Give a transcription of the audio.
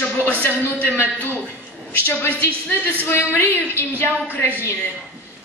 Щоб осягнути мету, щоб здійснити свою мрію в ім'я України.